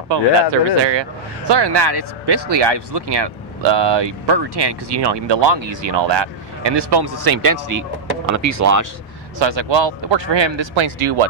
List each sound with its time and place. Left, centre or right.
0.1 s speech: right
9.4 s speech: right